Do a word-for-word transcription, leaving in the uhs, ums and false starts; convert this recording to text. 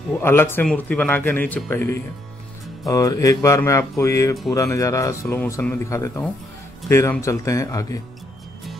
वो अलग से मूर्ति बना के नहीं चिपकाई गई है। और एक बार मैं आपको ये पूरा नज़ारा स्लो मोशन में दिखा देता हूँ, फिर हम चलते हैं आगे।